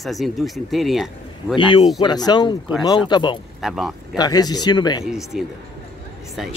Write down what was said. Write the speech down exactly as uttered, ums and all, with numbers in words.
Essas indústrias inteirinhas. E o coração, o pulmão, tá bom? Tá bom. Tá resistindo bem. Tá resistindo. Isso aí.